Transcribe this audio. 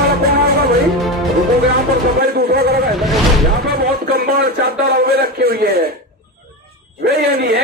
कौन होगा भाई? रुकोगे यहाँ पर सफाई दूसरा करेगा। यहाँ पे बहुत कंबल चादर वे रखी हुई है, वे ये नहीं है।